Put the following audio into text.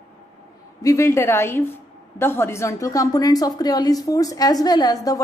We will derive the horizontal components of Coriolis force as well as the